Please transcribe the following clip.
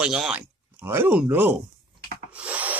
On? I don't know.